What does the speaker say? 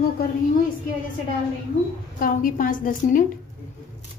वो कर रही हूँ, इसकी वजह से डाल रही हूँ। पकाऊंगी 5-10 मिनट।